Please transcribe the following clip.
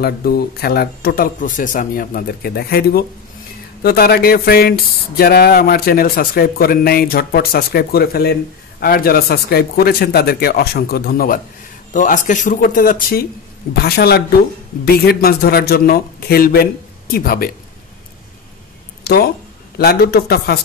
লাড্ডু খেলার total process আমি আপনাদেরকে দেখাই দিব। তো তার আগে ফ্রেন্ডস, যারা আমার চ্যানেল সাবস্ক্রাইব করেন নাই ঝটপট সাবস্ক্রাইব করে ফেলেন, আর যারা সাবস্ক্রাইব করেছেন তাদেরকে অসংখ্য ধন্যবাদ। তো আজকে শুরু করতে যাচ্ছি ভাসা লাড্ডু বিগহেড মাছ ধরার জন্য খেলবেন কিভাবে। তো লাড্ডুর টোপটা ফার্স্ট।